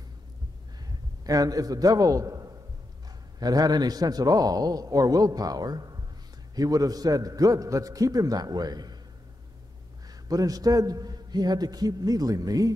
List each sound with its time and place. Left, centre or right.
1.2 s a man's voice: right
10.2 s a man's voice: right